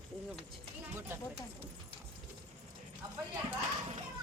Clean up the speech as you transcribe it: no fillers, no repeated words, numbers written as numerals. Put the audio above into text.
ఇదిగో బుజ్జి.